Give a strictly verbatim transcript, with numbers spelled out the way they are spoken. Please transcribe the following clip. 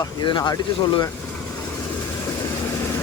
இதை நான் அடித்து சொல்லுவேன்.